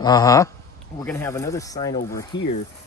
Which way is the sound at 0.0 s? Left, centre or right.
Centre.